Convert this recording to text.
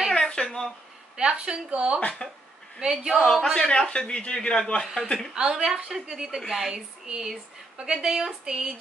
Ano reaction mo? Reaction ko, medyo Oo, kasi reaction video yung ginagawa natin. Ang reaction ko dito, guys, is maganda yung stage.